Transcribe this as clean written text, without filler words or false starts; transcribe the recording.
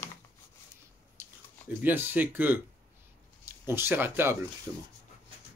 Eh bien, c'est que on sert à table, justement.